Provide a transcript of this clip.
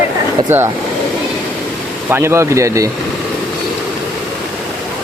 अच्छा, पाणी बघा किती आहे ते.